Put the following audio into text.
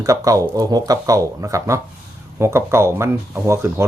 กับ9โอ้6กับ9นะครับเนาะ6กับ9มันเอาหัวขึ้นหัว